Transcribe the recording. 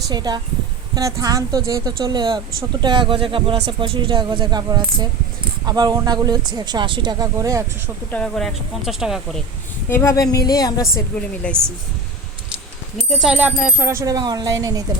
সেটা এখানে থান তো যেহেতু চলে 70 টাকা গজের কাপড় আছে, 65 টাকা গজের কাপড় আছে। আবার ওড়নাগুলি হচ্ছে 180 টাকা করে, 170 টাকা করে, 150 টাকা করে। এভাবে মিলিয়ে আমরা সেটগুলি মিলাইছি। নিতে চাইলে আপনারা সরাসরি এবং অনলাইনে নিতে পারেন।